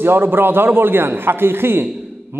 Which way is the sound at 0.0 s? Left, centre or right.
Right.